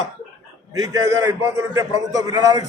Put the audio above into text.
మీకు ఏదైనా ఇబ్బందులు ఉంటే ప్రభుత్వం వినడానికి.